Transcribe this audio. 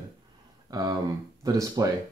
The display.